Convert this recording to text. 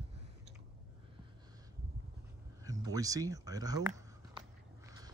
In Boise, Idaho.